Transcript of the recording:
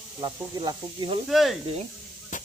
Lapu ki, lapu ki hol? Ding.